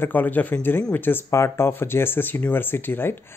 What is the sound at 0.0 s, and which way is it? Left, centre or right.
Speech, left.